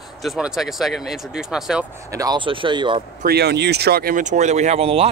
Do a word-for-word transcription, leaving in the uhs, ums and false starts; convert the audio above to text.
Just want to take a second and introduce myself and to also show you our pre-owned used truck inventory that we have on the lot.